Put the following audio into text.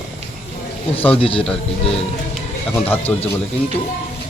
উৎসাহ দিয়েছে যেটা আর কি, যে এখন ধার চলছে বলে, কিন্তু।